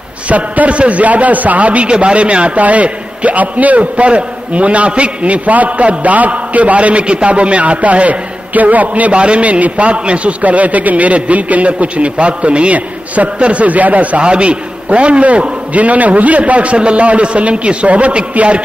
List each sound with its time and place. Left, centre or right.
0.3 s a man's voice: right
1.9 s a man's voice: right
9.1 s a man's voice: right
10.4 s a man's voice: right
12.7 s a man's voice: right
13.4 s a man's voice: right
14.2 s a man's voice: right
15.7 s a man's voice: right